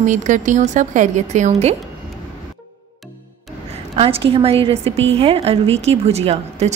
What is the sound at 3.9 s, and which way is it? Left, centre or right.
A woman's voice, right.